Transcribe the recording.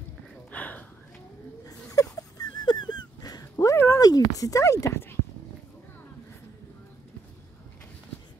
Where are you today, Daddy?